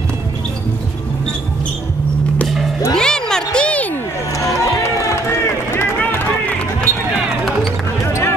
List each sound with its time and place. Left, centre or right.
2.4 s music: centre
2.9 s a sound: centre
4.4 s run: left
5.9 s music: left
8.0 s basketball bounce: left